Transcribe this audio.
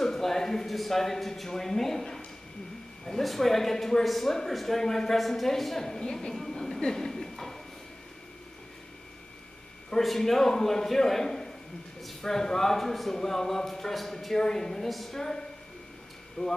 So glad you've decided to join me. And this way I get to wear slippers during my presentation. Yay. Of course, you know who I'm doing. It's Fred Rogers, the well-loved Presbyterian minister, who